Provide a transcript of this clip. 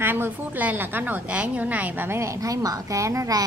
20 phút lên là có nồi cá như thế này và mấy bạn thấy mỡ cá nó ra.